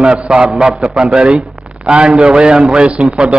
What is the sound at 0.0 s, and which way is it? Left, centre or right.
A man's voice, centre.